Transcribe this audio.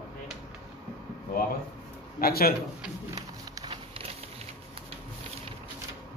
Bawa apa? Action.